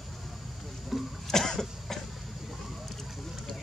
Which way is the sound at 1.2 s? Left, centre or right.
Centre.